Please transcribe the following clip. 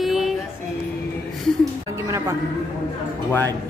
Terima kasih. Gimana Pak? Wajib.